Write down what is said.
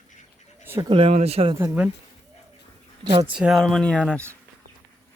সকলে আমাদের সাথে থাকবেন। এটা হচ্ছে আরমানি আনার।